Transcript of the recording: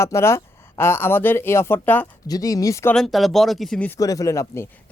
আপনারা আমাদের এই অফারটা যদি মিস করেন তাহলে বড় কিছু মিস করে ফেলেন আপনি।